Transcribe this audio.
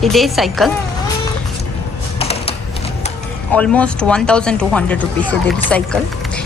ಇದೇ cycle almost ₹1200 ಇದೆ ಇದು ಸೈಕಲ್.